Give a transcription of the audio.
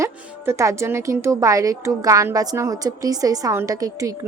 তো তার জন্য কিন্তু বাইরে একটু গান বাজনা হচ্ছে, প্লিজ এই সাউন্ডটাকে একটু।